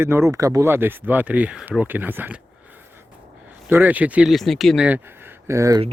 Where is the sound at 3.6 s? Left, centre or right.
Centre.